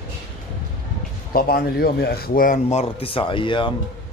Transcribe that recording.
طبعا اليوم يا اخوان مر 9 أيام.